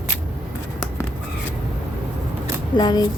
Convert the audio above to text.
Larry.